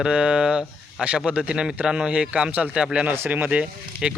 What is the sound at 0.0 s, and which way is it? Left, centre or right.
A man's voice, right.